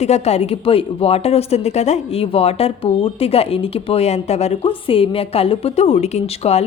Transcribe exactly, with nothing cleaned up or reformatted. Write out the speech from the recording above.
కరిగిపోయి వాటర్ వస్తుంది కదా, ఈ వాటర్ పూర్తిగా ఇనికిపోయేంత వరకు సేమియా కలుపుతూ ఉడికించుకోవాలి.